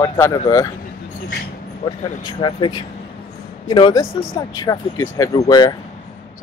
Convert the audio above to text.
What kind of traffic? You know, this is like traffic is everywhere.